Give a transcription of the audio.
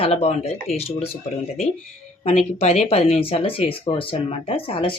చాలా బాగుంటుంది, టేస్ట్ కూడా సూపర్గా ఉంటుంది. మనకి 10-10 నిమిషాల్లో చేసుకోవచ్చు అనమాట. చాలా.